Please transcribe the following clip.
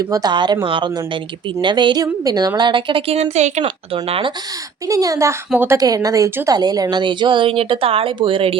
താരൻ മാറുന്നുണ്ട് എനിക്ക്. പിന്നെ വരും, പിന്നെ നമ്മൾ ഇടയ്ക്കിടയ്ക്ക് ഇങ്ങനെ തേക്കണം, അതുകൊണ്ടാണ്. പിന്നെ ഞാൻ എന്താ മുഖത്തൊക്കെ എണ്ണ തേച്ചു, തലയിൽ എണ്ണ തേച്ചു. അത് കഴിഞ്ഞിട്ട് താളി പോയി റെഡി.